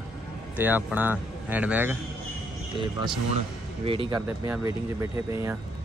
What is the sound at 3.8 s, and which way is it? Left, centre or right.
Speech, centre.